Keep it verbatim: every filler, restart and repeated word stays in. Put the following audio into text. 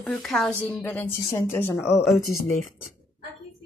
Book house in Valencia Centre is on Otis left.